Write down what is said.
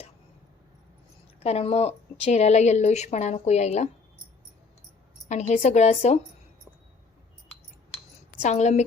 कारण मग चेहऱ्याला येल्लोइशपणा नको यायला. आणि हे सगळं असं चांगलं मिक्स.